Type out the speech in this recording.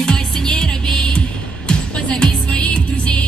Вася, не робей, позови своих друзей.